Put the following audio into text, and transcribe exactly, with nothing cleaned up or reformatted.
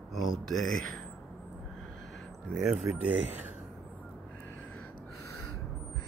All day and every day.